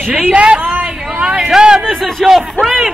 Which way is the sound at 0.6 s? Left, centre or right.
Right.